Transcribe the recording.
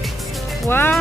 Wow.